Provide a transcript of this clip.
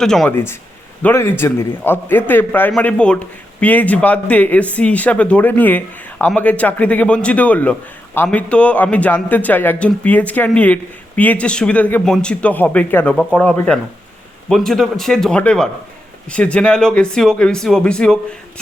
জমা দিয়েছে, ধরে নিচ্ছেন তিনি। এতে primary board pH বাদ দিয়ে এসসি হিসাবে ধরে নিয়ে আমাকে চাকরি থেকে বঞ্চিত করলো। আমি জানতে চাই, একজন পিএইচ ক্যান্ডিডেট পিএইচের সুবিধা থেকে বঞ্চিত হবে কেন বা করা হবে কেন? বঞ্চিত সে হোয়াটএভার, সে জেনারেল হোক, এসসি হোক, এবিসি, ওবিসি হোক।